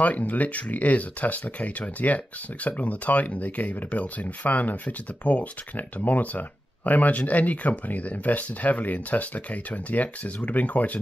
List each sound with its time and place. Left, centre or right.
0.0 s speech: left